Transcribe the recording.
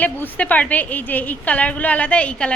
বুঝতে পারবে এই যে এই কালারগুলো আলাদা, এই কালার।